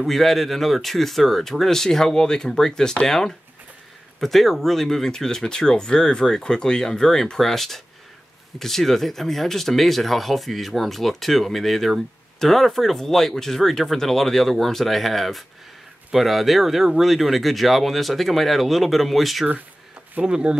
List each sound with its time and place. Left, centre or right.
0.0 s speech: centre
20.2 s speech: centre